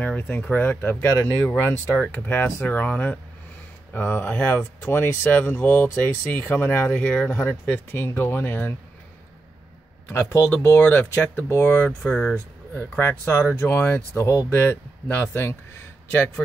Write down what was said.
Everything correct. I've got a new RunStart capacitor on it. I have 27 volts AC coming out of here and 115 going in. I've pulled the board. I've checked the board for cracked solder joints, the whole bit, nothing. Checked for